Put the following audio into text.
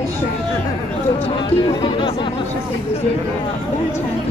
पश्चात जो झांकी हमारे समक्ष से गुजरेगी, वह झांकी।